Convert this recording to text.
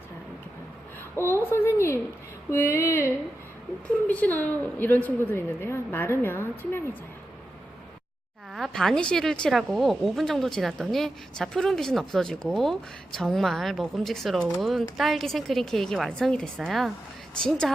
자, 이렇게 봐요. 선생님, 왜 푸른빛이 나요? 이런 친구들 있는데요. 마르면 투명해져요. 자, 바니쉬를 칠하고 5분 정도 지났더니 자, 푸른빛은 없어지고 정말 먹음직스러운 딸기 생크림 케이크 완성이 됐어요. 진짜.